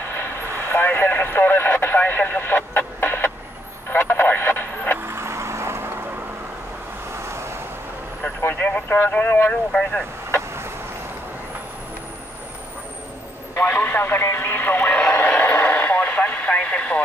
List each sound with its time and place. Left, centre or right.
0.1 s vehicle: left
3.9 s radio: left
5.0 s vehicle: right
7.1 s vehicle: right
8.4 s vehicle: left
8.6 s speech: left
9.5 s speech: left
13.7 s radio: left
14.9 s vehicle: centre
15.2 s a sound: left
15.6 s radio: left